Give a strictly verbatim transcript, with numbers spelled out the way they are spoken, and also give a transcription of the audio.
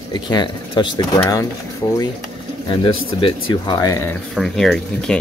It can't touch the ground fully, and this is a bit too high, and from here you can't.